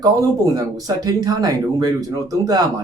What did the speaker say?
ကောင်းဆုံးပုံစံကိုဆက်ထိန်းထားနိုင်တုန်းပဲလို့ကျွန်တော်သုံးသပ်ရမှာ။